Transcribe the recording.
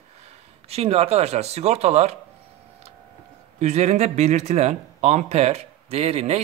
Şimdi arkadaşlar, sigortalar üzerinde belirtilen amper değeri ne?